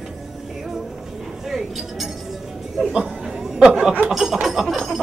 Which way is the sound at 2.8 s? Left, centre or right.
Centre.